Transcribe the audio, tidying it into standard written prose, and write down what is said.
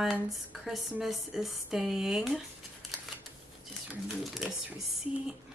Christmas is Staying. Just remove this receipt.